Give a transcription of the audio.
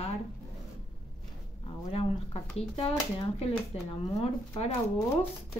Ahora unas cartitas de ángeles del amor para vos.